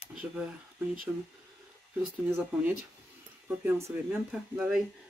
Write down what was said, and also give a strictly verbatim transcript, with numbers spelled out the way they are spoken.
Żeby o niczym po prostu nie zapomnieć. Popijam sobie miętę dalej.